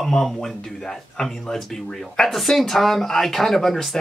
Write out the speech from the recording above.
Mom wouldn't do that. I mean, let's be real. At the same time, I kind of understand.